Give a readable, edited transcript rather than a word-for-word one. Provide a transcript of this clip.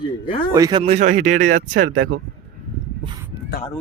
ওইখান থেকে সবাই হেঁটে হেঁটে যাচ্ছে। আর দেখো, দারুণ।